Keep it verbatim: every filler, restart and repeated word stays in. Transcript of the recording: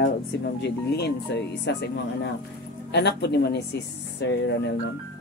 Ug si Ma'am Jedeline, so isa sa imong anak. Anak po ni mo ni si Sir Ronel, ma'am?